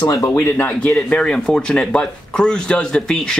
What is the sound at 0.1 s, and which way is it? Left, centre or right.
Speech, left.